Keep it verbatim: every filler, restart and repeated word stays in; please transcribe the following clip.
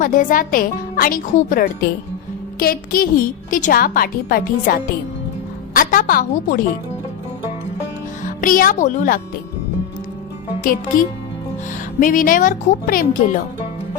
मध्ये जाते आणि खूप रडते. केतकीही तिच्या पाठीपाठी जाते. आता पाहू पुढे. प्रिया बोलू लागते, केतकी, मी विनयवर खूप प्रेम केलं.